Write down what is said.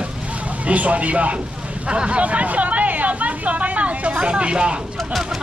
你山猪肉。 989 989 8 8 9 甘猪肉。